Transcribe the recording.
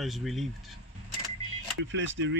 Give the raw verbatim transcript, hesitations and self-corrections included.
Is relieved. Replace the